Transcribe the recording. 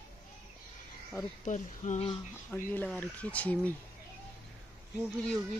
और ऊपर हाँ, और ये लगा रखी है छीमी, वो भी होगी।